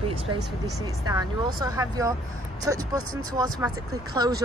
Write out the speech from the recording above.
Boot space with your seats down. You also have your touch button to automatically close your